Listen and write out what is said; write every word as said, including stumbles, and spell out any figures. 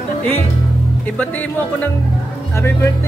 I, ibati mo ako ng happy birthday.